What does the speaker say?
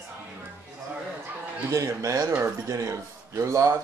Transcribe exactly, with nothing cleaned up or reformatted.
Beginning of man or beginning of your lives?